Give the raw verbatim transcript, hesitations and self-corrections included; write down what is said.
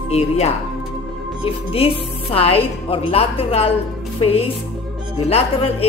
area. If this side or lateral face, the lateral